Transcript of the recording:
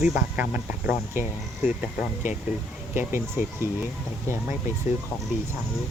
วิบากกรรมมันตัดรอนแก คือตัดรอนแกคือแกเป็นเศรษฐี แต่แกไม่ไปซื้อของดีใช้